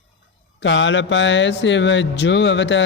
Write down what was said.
काल पाए शिव जू अवतरा।